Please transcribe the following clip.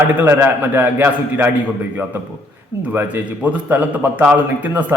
അടുക്കള മറ്റേ ഗ്യാസ് കുറ്റിയുടെ അടി കൊണ്ടുവയ്ക്കും അത്തപ്പൂ. എന്തുവാ ചേച്ചി, പൊതുസ്ഥലത്ത് 10 ആൾ നിൽക്കുന്ന.